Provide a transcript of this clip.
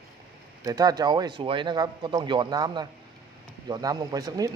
แต่ถ้าจะเอาให้สวยนะครับ ก็ต้องหยอดน้ำนะ หยอดน้ำลงไปสักนิด